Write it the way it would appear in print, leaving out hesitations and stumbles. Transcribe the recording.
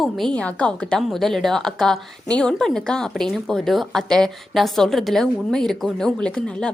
என் அக்காவுக்கு தான் முதலிடம். அக்கா நீ ஒன் பண்ணுக்கா அப்படின்னு போது, அத்தை நான் சொல்றதுல உண்மை இருக்கும்னு உங்களுக்கு நல்லா.